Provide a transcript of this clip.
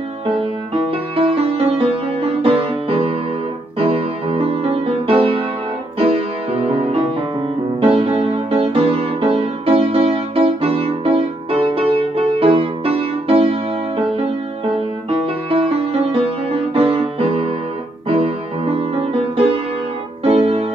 (no speech)